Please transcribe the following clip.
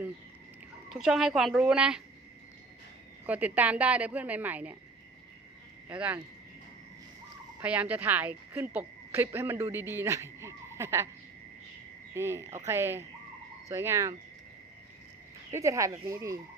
ทุกช่องให้ความรู้นะ กดติดตามได้เลยเพื่อนใหม่ๆเนี่ย เดี๋ยวกัน พยายามจะถ่ายขึ้นปกคลิปให้มันดูดีๆหน่อย นี่ โอเค สวยงาม หรือจะถ่ายแบบนี้ดี